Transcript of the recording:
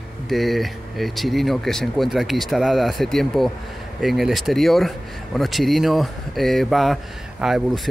De Chirino, que se encuentra aquí instalada hace tiempo en el exterior. Bueno, Chirino va a evolucionar.